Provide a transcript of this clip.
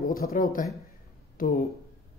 बहुत खतरा होता है। तो।